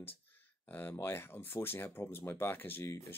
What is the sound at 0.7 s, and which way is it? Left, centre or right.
Speech, left.